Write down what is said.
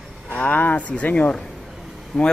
Ah, sí señor.